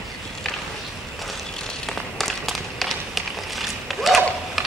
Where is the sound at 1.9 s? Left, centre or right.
Centre.